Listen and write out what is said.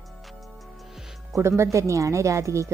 കുടുംബം തന്നെയാണ് രാധികയ്ക്ക്.